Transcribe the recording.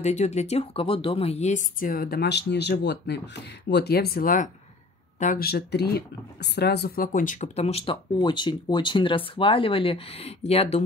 Подойдет для тех, у кого дома есть домашние животные. Вот, я взяла также 3 сразу флакончика, потому что очень-очень расхваливали. Я думаю,